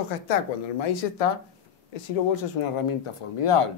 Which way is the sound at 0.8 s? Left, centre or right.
Left.